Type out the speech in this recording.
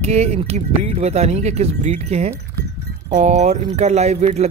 के इनकी ब्रीड बतानी है कि किस ब्रीड के हैं और इनका लाइव वेट।